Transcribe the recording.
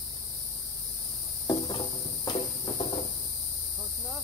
Close enough?